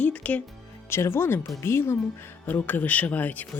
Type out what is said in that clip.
Квітки, червоним по білому, руки вишивають.